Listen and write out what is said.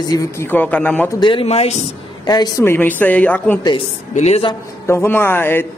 Adesivo que colocar na moto dele, mas é isso mesmo, isso aí acontece, beleza? Então vamos lá.